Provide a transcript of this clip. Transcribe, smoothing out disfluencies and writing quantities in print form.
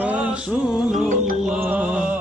Rasulullah.